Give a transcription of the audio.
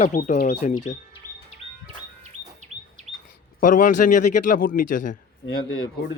ફૂટ છે નીચે? પરવાણ છે ત્યાંથી કેટલા ફૂટ નીચે છે? અહીંયાથી ફૂટ.